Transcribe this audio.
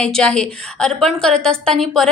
आहे. अर्पण करत असताना परत.